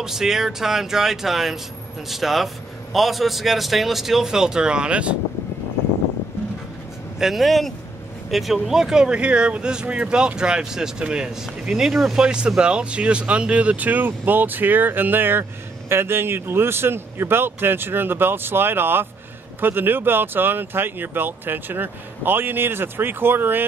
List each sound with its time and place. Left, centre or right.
0.0 s a man's voice: centre
7.2 s a man's voice: centre; by 23.6 s right